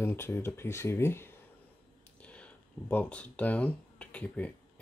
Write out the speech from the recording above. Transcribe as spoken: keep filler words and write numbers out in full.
Into the P C B, bolts down to keep it.